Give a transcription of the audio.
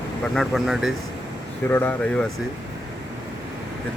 Barnard Fernandes, Shiroda रहिवासी.